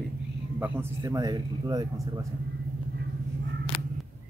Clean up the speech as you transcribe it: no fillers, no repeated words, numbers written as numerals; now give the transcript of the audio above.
Bajo un sistema de agricultura de conservación.